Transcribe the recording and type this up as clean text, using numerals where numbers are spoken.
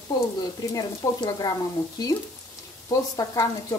Примерно полкилограмма муки, полстакана